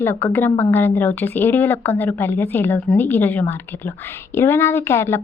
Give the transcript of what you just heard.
1 gram బంగారం ధర వచ్చేసి 7,100 రూపాయలుగా సేల్ అవుతుంది ఈరోజు మార్కెట్లో. 24 క్యారెట్ల.